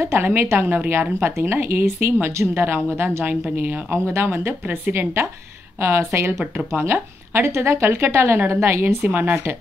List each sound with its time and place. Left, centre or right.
0.0 s a woman's voice: right
5.8 s a woman's voice: right
9.0 s speech: right